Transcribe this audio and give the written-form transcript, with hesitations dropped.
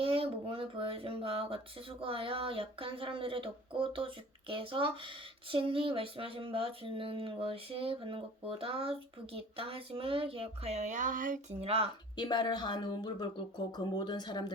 모본을 보여준 바와 같이 수고하여 약한 사람들을 돕고 또 주께서 친히 말씀하신 바 주는 것이 받는 것보다 복이 있다 하심을 기억하여야 할지니라. 이 말을 한 후 무릎을 꿇고 그 모든 사람들.